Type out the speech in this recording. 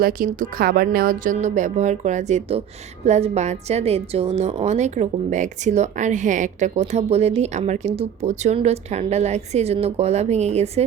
কিন্তু খাবার নেওয়ার জন্য ব্যবহার করা যেত, প্লাস বাচ্চাদের জন্য অনেক রকম ব্যাগ ছিল। আর হ্যাঁ, একটা কথা বলে দিই, আমার কিন্তু প্রচণ্ড ঠান্ডা লাগছে, এই জন্য গলা ভেঙে গেছে।